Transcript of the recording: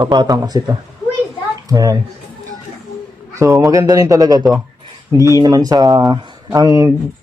Papatang kasi to. Ayan. So, maganda rin talaga to. Hindi naman sa ang.